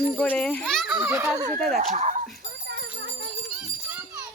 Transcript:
করে যেটা আছে সেটা দেখা।